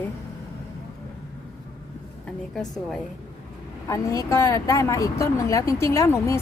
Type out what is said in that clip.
อันนี้ก็สวย อันนี้ก็ได้มาอีกต้นหนึ่งแล้วจริง ๆ แล้วหนูมี